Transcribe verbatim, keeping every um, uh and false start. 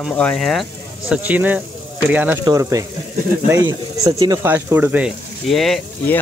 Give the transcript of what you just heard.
हम आए हैं सचिन करियाना स्टोर पे, नहीं सचिन फास्ट फूड पे। ये ये।